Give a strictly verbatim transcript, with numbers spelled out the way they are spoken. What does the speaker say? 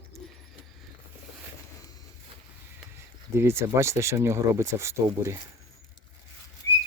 Дивіться, бачите, що в нього робиться в стовбурі.